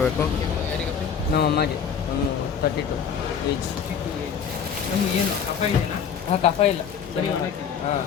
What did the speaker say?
ಬೇಕು. ನಮ್ಮ ಅಮ್ಮಗೆ ಒಂದು 32 ಏಜ್. ನಮ್ಗೆ ಏನು ಕಫ ಇದೆಯಾ? ಹಾಂ, ಕಫ ಇಲ್ಲ. ಬರೀ ಒಣ. ಹಾಂ.